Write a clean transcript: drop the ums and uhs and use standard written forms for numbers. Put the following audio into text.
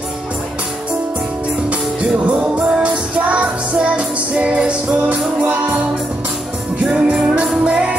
The whole world stops and stares for a while. Girl, you're amazing.